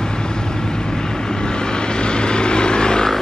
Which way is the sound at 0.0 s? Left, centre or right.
Centre.